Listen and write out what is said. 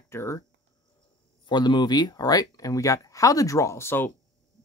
For the movie, all right? And we got how to draw. So